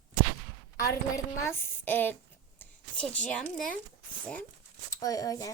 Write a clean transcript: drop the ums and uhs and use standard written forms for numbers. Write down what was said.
Aralarından seçeceğim de size. Öyle.